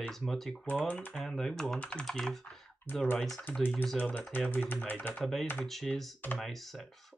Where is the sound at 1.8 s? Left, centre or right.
Centre.